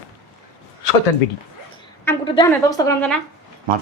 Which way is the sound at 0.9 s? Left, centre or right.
Left.